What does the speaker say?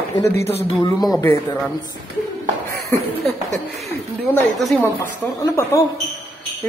Ina dito sa dulo mga veterans. Hindi ko nakita si Mang Pastor. Ano ba to?